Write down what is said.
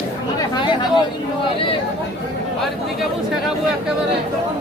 বাড়ির দিকে শেখাবো একেবারে।